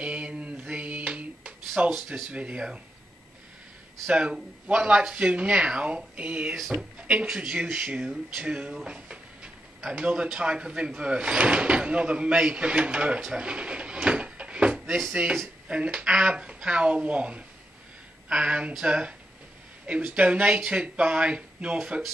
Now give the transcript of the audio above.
In the Solstice video. So what I'd like to do now is introduce you to another type of inverter, another make of inverter. This is an ABPower 1, and it was donated by Norfolk